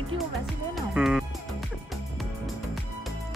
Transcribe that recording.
क्यों वैसे लेना।